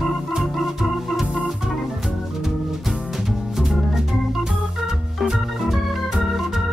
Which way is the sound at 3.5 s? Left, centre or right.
Centre.